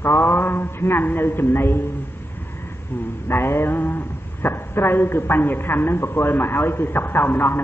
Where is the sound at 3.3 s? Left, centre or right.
Left.